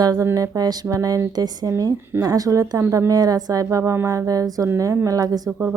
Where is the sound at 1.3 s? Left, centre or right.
Right.